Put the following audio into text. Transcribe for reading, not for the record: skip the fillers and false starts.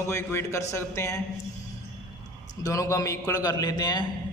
को इक्वेट कर सकते हैं, दोनों को हम इक्वल कर लेते हैं।